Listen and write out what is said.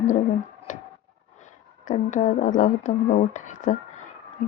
15 minute. कंटाळा आला होता मला उठायचा. मी.